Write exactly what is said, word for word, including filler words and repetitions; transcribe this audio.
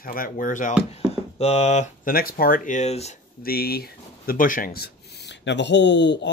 How that wears out. The, the next part is the, the bushings. Now the whole,